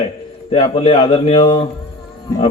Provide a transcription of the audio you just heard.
ते आपले आदरणीय.